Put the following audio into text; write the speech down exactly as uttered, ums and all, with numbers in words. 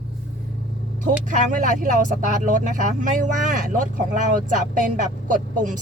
ทุกครั้งเวลาที่เราสตาร์ทรถนะคะ ไม่ว่ารถของเราจะเป็นแบบกดปุ่ม